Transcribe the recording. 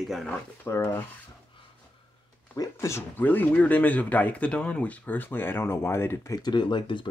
You got an Arthropleura. We have this really weird image of Diictodon, which personally I don't know why they depicted it like this, but